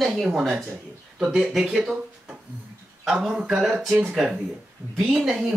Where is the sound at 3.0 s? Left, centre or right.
Centre.